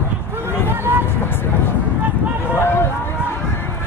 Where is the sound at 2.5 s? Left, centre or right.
Left.